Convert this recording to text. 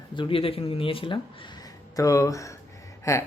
জুডিও থেকে নিয়েছিলাম। তো হ্যাঁ।